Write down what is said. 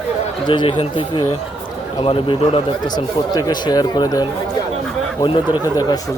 যে যেখান থেকে আমার ভিডিওটা দেখতেছেন প্রত্যেকে শেয়ার করে দেন, অন্যদেরকে দেখার সুযোগ।